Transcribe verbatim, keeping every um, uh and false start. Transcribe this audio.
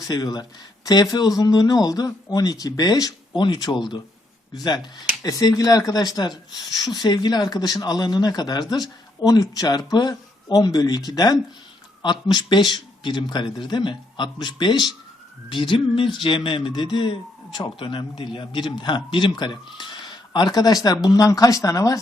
Seviyorlar. T F uzunluğu ne oldu? on iki, beş, on üç oldu. Güzel. E sevgili arkadaşlar, şu sevgili arkadaşın alanı ne kadardır? on üç çarpı on bölü ikiden altmış beş birim karedir değil mi? altmış beş birim mi C M mi dedi? Çok da önemli değil ya. Birim, ha, birim kare. Arkadaşlar bundan kaç tane var?